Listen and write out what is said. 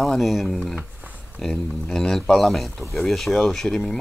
Estaban en el Parlamento, que había llegado Jeremy.